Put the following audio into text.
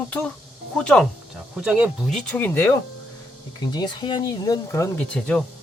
호정. 자, 호정의 무지촉인데요. 굉장히 사연이 있는 그런 개체죠.